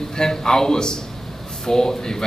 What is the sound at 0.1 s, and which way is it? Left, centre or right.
A man's voice, left.